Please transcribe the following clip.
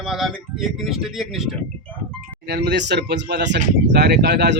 मागं आम्ही एकनिष्ठ ते एकनिष्ठ. महिन्यांमध्ये सरपंच पदासाठी कार्यकाळ गाजवला.